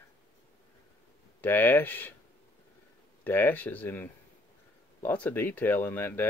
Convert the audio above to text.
Dash. Dash is in lots of detail in that dash.